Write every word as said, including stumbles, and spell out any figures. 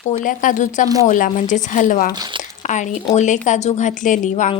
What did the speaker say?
ओल्या काजूचा मोला म्हणजेच हलवा आणि ओले काजू घातलेली वांग.